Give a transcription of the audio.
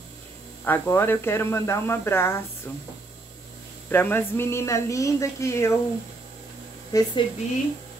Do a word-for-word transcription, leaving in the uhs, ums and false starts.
Agora eu quero mandar um abraço para umas meninas lindas que eu recebi.